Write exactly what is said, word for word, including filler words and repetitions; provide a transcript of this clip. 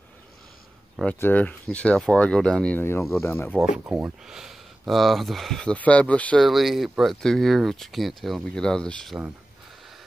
Right there. You see how far I go down? You know, you don't go down that far for corn. Uh, the, the fabulous Sara Lee right through here, which you can't tell. Let me get out of this sun.